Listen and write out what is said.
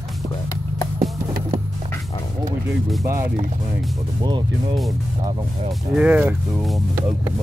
Crap. I don't What we do, we buy these things for the buck, you know, and I don't have time to go through them and open them.